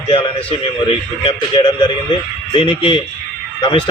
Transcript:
చేయాలనేసి మేము విజ్ఞప్తి చేయడం జరిగింది. దీనికి కమిషనర్.